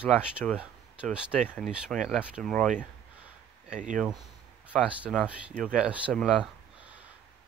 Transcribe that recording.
Lashed to a stick and you swing it left and right, you'll fast enough, you'll get a similar.